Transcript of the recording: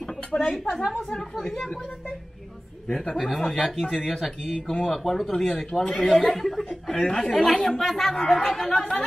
Pues por ahí pasamos el otro día, acuérdate. Berta, tenemos ya 15 días aquí. ¿Cómo? ¿A cuál otro día? ¿De cuál otro día? El año pasado, el otro.